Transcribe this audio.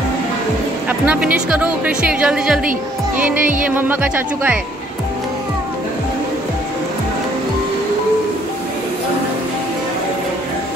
अपना फिनिश करो कृषि जल्दी जल्दी। ये नहीं, ये मम्मा का चाचू का है।